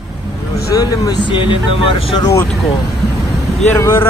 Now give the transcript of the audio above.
Неужели мы сели на маршрутку? Первый